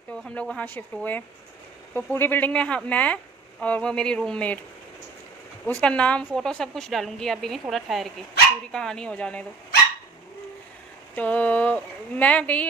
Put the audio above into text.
तो हम लोग वहाँ शिफ्ट हुए। तो पूरी बिल्डिंग में मैं और वो मेरी रूममेट, उसका नाम फ़ोटो सब कुछ डालूँगी, अभी नहीं, थोड़ा ठहर के पूरी कहानी हो जाने दो। तो मैं गई।